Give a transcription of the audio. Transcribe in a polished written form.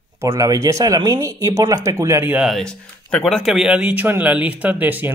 Por la belleza de la Mini y por las peculiaridades. ¿Recuerdas que había dicho en la lista de 100